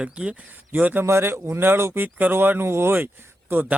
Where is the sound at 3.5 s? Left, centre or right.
Right.